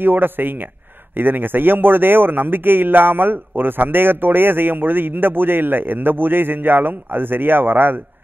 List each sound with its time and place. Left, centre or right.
0.0 s a man's voice: right